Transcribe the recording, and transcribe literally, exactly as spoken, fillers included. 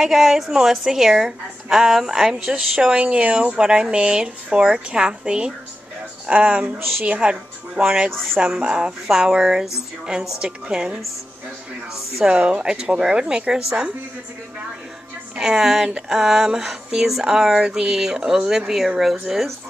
Hi guys, Melissa here. Um, I'm just showing you what I made for Kathy. Um, she had wanted some uh, flowers and stick pins, so I told her I would make her some. And um, these are the Olivia roses.